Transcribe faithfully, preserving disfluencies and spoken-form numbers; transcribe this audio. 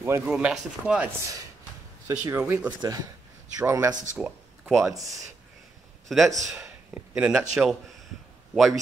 You wanna grow massive quads, especially if you're a weightlifter. Strong, massive squat, quads. So that's, in a nutshell, why we